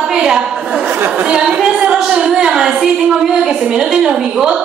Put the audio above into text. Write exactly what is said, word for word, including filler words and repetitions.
Pera. Sí, a mí me hace rayo de luz de amanecer y tengo miedo de que se me noten los bigotes.